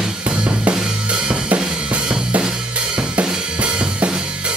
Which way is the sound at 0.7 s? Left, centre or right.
Centre.